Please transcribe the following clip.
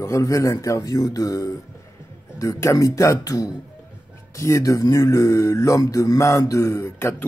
Relever l'interview de Kamitatu, qui est devenu l'homme de main de Katou.